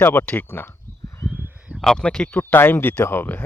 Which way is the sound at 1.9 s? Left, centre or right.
Centre.